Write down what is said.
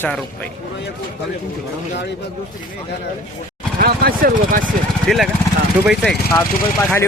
4 रुपये. हा, 500 रुपये, 500. दिला का? दुबईचा आहे का? हा, दुबई. खाली.